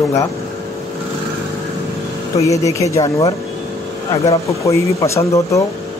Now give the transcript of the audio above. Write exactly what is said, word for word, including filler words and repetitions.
दूंगा। तो ये देखिए जानवर, अगर आपको कोई भी पसंद हो तो।